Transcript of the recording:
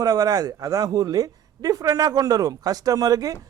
முறை வராது. அதான் ஹூர்லி டிஃப்ரெண்டாக கொண்டு வருவோம் கஸ்டமருக்கு.